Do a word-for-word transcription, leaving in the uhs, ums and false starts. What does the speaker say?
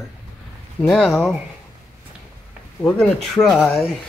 Now, we're gonna try.